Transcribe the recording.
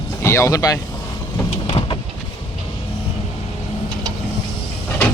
เกี่ยวขึ้นไป